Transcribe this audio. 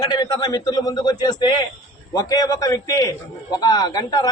వితరణ మిత్రులు ముందుకు వచ్చేస్తే ఒకే ఒక వ్యక్తి ఒక గంట.